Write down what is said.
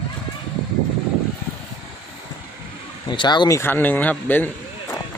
เช้าก็มีคันหนึ่งนะครับเบนซ์